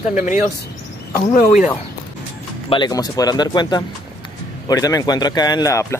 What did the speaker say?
Bienvenidos a un nuevo video. Vale, como se podrán dar cuenta, ahorita me encuentro acá en la Plaza.